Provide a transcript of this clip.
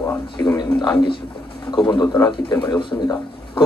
지금은 안 계시고 그분도 떠났기 때문에 없습니다.